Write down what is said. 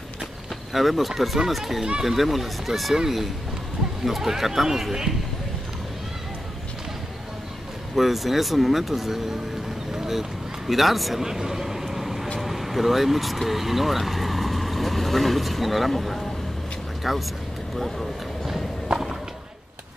Habemos personas que entendemos la situación y nos percatamos de, pues en esos momentos de cuidarse, ¿no? Pero hay muchos que ignoran, habemos muchos que ignoramos la causa que puede provocar.